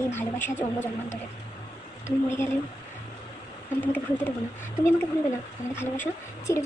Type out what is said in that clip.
এই ভালোবাসা জন্ম জন্মান্তরের। তুমি মরে গেলেও আমি তোমাকে ভুলতে দেবো না, তুমি আমাকে ভুলবে না। আমাদের ভালোবাসা চির।